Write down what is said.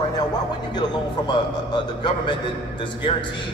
Right now, why wouldn't you get a loan from the government that's guaranteed?